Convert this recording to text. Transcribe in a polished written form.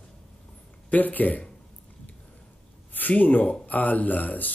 Perché fino al